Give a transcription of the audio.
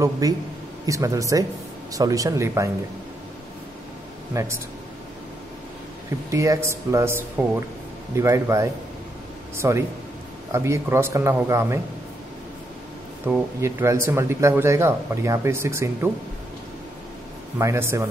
लोग भी इस मेथड से सॉल्यूशन ले पाएंगे। Next 50x plus 4 divide by, sorry अब ये क्रॉस करना होगा हमें, तो ये 12 से मल्टीप्लाई हो जाएगा और यहाँ पे 6 इंटू -7।